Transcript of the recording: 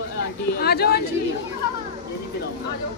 आ जाओ आंटी।